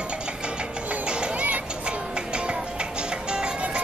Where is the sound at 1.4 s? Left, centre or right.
Right.